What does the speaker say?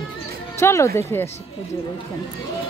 চলো দেখে আসি পুজোর এইখানে।